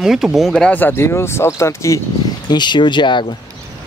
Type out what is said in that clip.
Muito bom, graças a Deus. Olha o tanto que encheu de água.